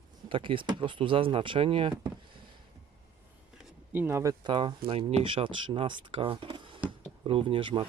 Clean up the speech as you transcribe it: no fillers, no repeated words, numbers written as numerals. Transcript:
Takie jest po prostu zaznaczenie. I nawet ta najmniejsza trzynastka również ma.